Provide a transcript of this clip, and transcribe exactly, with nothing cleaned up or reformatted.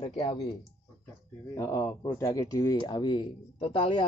Merek A W. Produk dhewe. Heeh, produknya dhewe A W. Totale.